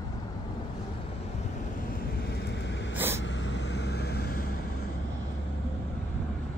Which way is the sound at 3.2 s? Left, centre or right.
Left.